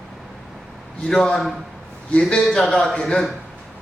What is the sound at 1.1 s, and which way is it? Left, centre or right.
Speech, centre.